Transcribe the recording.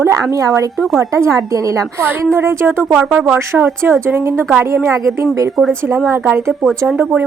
বলে আমি আবার একটু ঘরটা ঝাড় দিয়ে নিলাম। কদিন ধরে যেহেতু পরপর বর্ষা হচ্ছে, ওর জন্য কিন্তু গাড়ি আমি আগের দিন বের করেছিলাম, আর গাড়িতে প্রচণ্ড পরিমাণে।